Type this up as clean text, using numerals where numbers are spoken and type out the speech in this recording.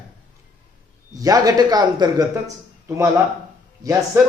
या घटकाअंतर्गतच तुम्हाला या सर्व.